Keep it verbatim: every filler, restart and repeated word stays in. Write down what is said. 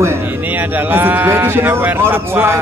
Ini adalah Ewer Papua.